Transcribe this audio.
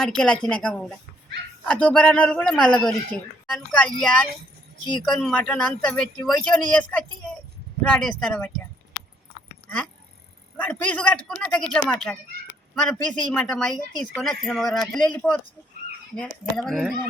అడికెళ్ళి వచ్చినాక కూడా ఆ దుబ్బరాని వాళ్ళు కూడా మళ్ళీ తోలిచ్చారు. అను కళ్యాణ్ చికెన్ మటన్ అంతా పెట్టి వయసుని చేసుకొచ్చి రాడేస్తారు బట్ట. వాడు పీసు కట్టుకున్నాక ఇట్లా మాట్లాడు. మనం పీసు ఇమ్మంటాం, అయ్యి తీసుకొని వచ్చిన రాత్రి వెళ్ళిపోవచ్చు. నిలవని.